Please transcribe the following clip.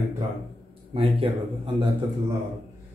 Enthrall, மயக்கிறது, அந்த அர்த்தத்தில் தான் வரும்.